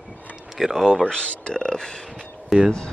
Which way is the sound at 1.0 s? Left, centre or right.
Left.